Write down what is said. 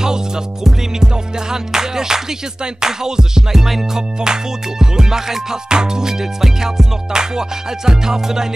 Pause, das Problem liegt auf der Hand. Der Strich ist dein Zuhause, schneid meinen Kopf vom Foto und mach ein Passepartout. Stell zwei Kerzen noch davor, als Altar für deine.